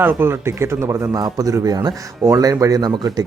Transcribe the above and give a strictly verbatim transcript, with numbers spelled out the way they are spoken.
ആൾക്കുള്ള ticket എന്ന് പറഞ്ഞാൽ നാൽപ്പത് രൂപയാണ്. ഓൺലൈൻ വഴി നമുക്ക്.